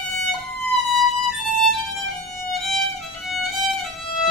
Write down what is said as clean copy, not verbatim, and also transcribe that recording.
(no speech)